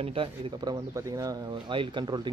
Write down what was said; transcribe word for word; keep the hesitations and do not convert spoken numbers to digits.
பண்ணிட்டேன். இதுக்கப்புறம் வந்து பார்த்தீங்கன்னா ஆயில் கண்ட்ரோல்.